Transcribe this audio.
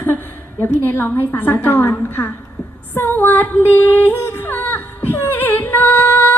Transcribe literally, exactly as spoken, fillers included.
เดี๋ยวพี่เนทร้องให้ฟัง สักก่อนค่ะ สวัสดีค่ะ พี่น้อ